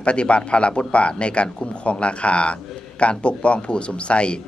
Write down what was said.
ປະຕິບັດພາລະບົດບາດໃນການຄຸ້ມຄອງລາຄາ, ການປົກປ້ອງຜູ້ຊົມໃຊ້.